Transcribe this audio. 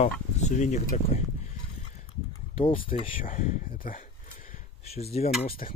Сувенир такой. Толстый еще. Это еще с 90-х.